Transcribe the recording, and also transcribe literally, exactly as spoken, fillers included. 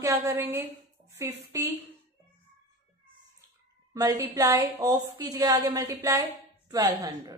क्या करेंगे, fifty multiply of की जगह आगे multiply twelve hundred.